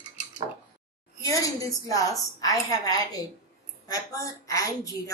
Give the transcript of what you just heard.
Here in this glass, I have added pepper and jeera